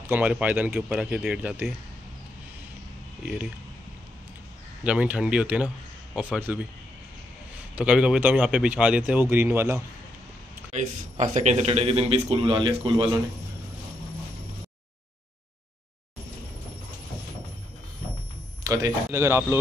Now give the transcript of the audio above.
तो हमारे पायदान के ऊपर आके लेट जाती है। ये रही ज़मीन ठंडी होती है ना और फर्श भी, तो कभी कभी तो हम यहाँ पे बिछा देते हैं वो ग्रीन वाला। गाइस आज सेकेंड सैटरडे के दिन भी स्कूल बुला लिया स्कूल वालों ने। अगर आप लोग।